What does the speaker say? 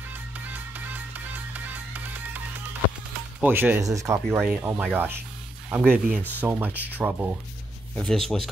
Holy shit, is this copyrighted? Oh my gosh. I'm gonna be in so much trouble if this was